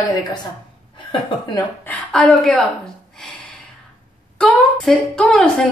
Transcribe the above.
De casa. Bueno, a lo que vamos. ¿Cómo nos